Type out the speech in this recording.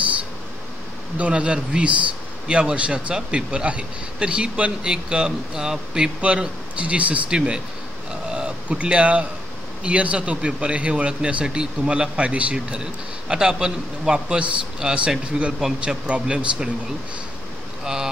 2020 या वर्षाचा पेपर आहे. तर ही पण एक पेपरची जी सिस्टीम आहे, कुठल्या इयरचा तो पेपर आहे हे ओळखण्यासाठी तुम्हाला फायदेशीर ठरेल. आता आपण वापस सेंट्रिफ्युगल पंपच्या प्रॉब्लेम्सकडे वळू.